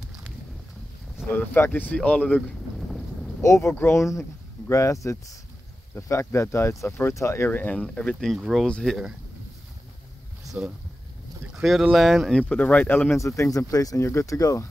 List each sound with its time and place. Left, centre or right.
1.3 s speech: left
3.4 s speech: left
7.4 s speech: centre
8.6 s speech: centre
11.5 s boat: centre
11.9 s speech: centre
12.4 s speech: centre
13.4 s speech: left